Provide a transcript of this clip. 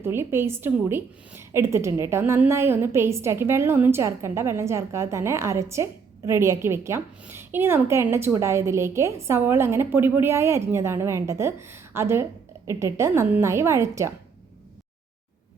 വെളുത്തുള്ളി പേസ്റ്റും കൂടി എടുത്തിട്ടുണ്ട് കേട്ടോ. നന്നായി ഒന്ന് പേസ്റ്റാക്കി, വെള്ളമൊന്നും ചേർക്കണ്ട, വെള്ളം ചേർക്കാതെ തന്നെ അരച്ച് റെഡിയാക്കി വെക്കാം. ഇനി നമുക്ക് എണ്ണ ചൂടായതിലേക്ക് സവോള അങ്ങനെ പൊടി പൊടിയായി അരിഞ്ഞതാണ് വേണ്ടത്. അത് ഇട്ടിട്ട് നന്നായി വഴറ്റുക.